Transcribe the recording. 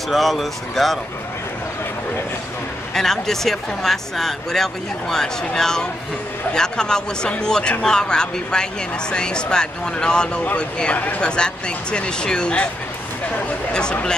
Dollars and got them. And I'm just here for my son, whatever he wants, you know. Y'all come out with some more tomorrow, I'll be right here in the same spot doing it all over again because I think tennis shoes is a blessing.